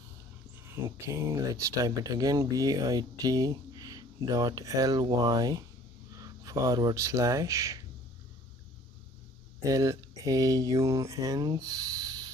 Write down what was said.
Okay, let's type it again, bit.ly/launch.